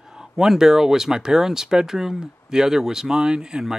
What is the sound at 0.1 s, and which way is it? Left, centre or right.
Speech, centre.